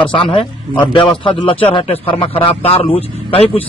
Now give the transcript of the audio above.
परेशान है और व्यवस्था जो लचर है, ट्रांसफार्मर खराब, तार लूज, कहीं कुछ।